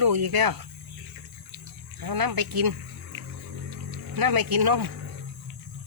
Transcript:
ลูกอีกแล้ว เอาน้ำไปกิน น้ำไปกินนม